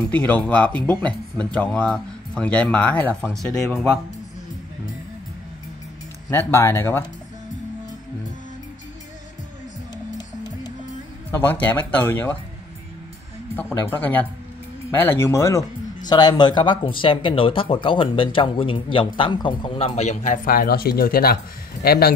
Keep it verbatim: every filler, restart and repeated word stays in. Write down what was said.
Tín hiệu đầu vào input này, mình chọn phần giải mã hay là phần xê đê vân vân. Nét bài này các bác. Nó vẫn chạy máy từ nha các bác. Tốc độ rất là nhanh. Máy là như mới luôn. Sau đây em mời các bác cùng xem cái nội thất và cấu hình bên trong của những dòng tám không không năm và dòng Hi-Fi nó sẽ như thế nào. Em đang